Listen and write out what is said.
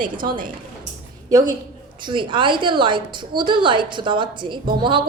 내기 전에. 여기 주의, I'd like to, would like to 나왔지. 뭐뭐 하고.